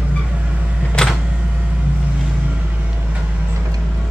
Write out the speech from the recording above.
(no speech)